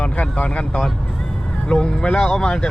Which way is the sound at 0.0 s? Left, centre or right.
Left.